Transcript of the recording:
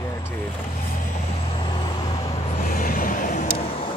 Guaranteed.